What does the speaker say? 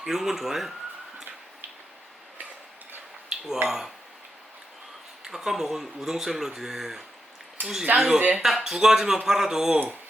이런 건 좋아해. 와. 아까 먹은 우동 샐러드에 후식 이거 짱이지? 딱 두 가지만 팔아도.